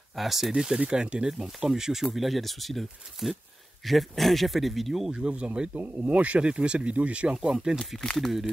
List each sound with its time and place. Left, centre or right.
0.1 s speech: centre
5.1 s speech: right
7.3 s speech: centre
8.0 s speech: centre